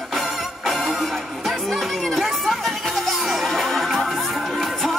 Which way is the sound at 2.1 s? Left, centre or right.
Centre.